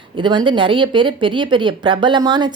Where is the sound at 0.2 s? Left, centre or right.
Right.